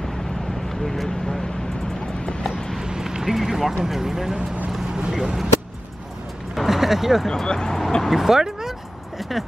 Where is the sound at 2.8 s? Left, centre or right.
Right.